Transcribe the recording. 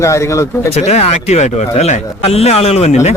കാര്യങ്ങളൊക്കെ വെച്ചിട്ട് ആക്റ്റീവായിട്ട് പഠിച്ചത് അല്ലേ? നല്ല ആളുകൾ വന്നില്ലേ?